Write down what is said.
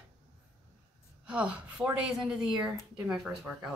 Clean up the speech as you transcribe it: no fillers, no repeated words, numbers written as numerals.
Oh, 4 days into the year, did my first workout.